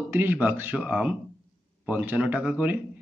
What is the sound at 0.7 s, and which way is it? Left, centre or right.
A man's voice, centre.